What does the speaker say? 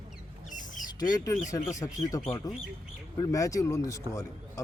State and central సబ్సిడీతో పాటు వీళ్ళు మ్యాచింగ్ లోన్ తీసుకోవాలి.